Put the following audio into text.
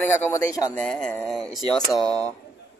Accommodation eh, isyoso.